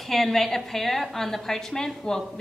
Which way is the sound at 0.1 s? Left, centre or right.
Centre.